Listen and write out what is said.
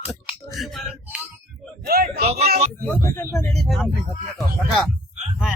কাকা।